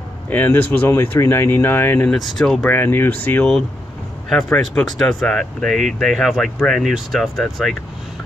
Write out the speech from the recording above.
And this was only $3.99, and it's still brand new, sealed. Half Price Books does that. They have like brand new stuff that's like